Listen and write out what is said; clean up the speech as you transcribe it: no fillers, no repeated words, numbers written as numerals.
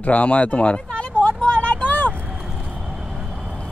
Drama है तुम्हारा। साले बहुत बोल रहा है तू।